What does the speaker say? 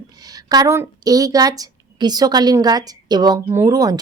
কারণ এই গাছ গ্রীষ্মকালীন গাছ এবং মরু অঞ্চল।